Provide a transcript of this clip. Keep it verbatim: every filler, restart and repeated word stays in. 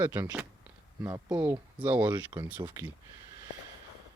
Przeciąć na pół, założyć końcówki.